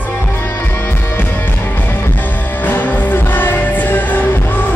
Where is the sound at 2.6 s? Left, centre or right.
Left.